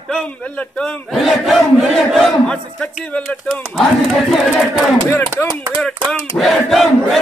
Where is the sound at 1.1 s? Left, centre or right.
Centre.